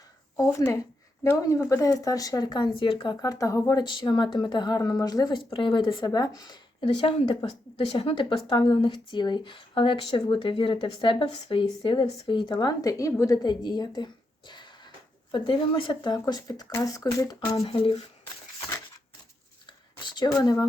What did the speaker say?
Овни. Для овнів випадає старший аркан зірка. Карта говорить, що ви матимете гарну можливість проявити себе і досягнути поставлених цілей. Але якщо ви будете вірити в себе, в свої сили, в свої таланти і будете діяти. Подивимося також підказку від ангелів. Що вони вам